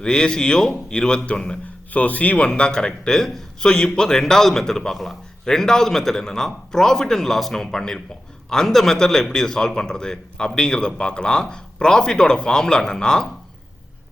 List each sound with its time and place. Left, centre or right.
0.0 s a man's voice: centre
1.6 s a man's voice: left
2.5 s a man's voice: centre
3.6 s a man's voice: centre